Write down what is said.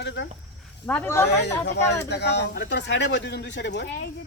ভাবি বলেন। আরে তোরা সাইডে বয়, দুজন দুই সাইডে বয়।